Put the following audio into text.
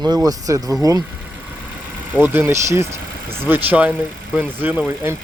Ну і ось цей двигун 1,6, звичайний бензиновий.